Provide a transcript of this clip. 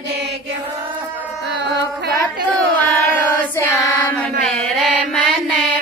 खाटू वालो श्याम मेरे मन।